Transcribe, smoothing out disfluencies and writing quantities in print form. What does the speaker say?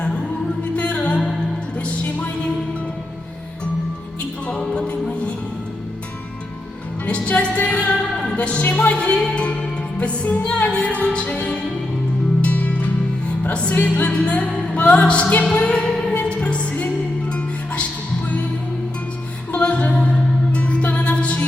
Даруйте радощі мої і клопоти мої, нещастя й радощі мої, весняні ручаї, просвітле небо аж кипить, просвітле, аж кипить, блажен, хто не навчив.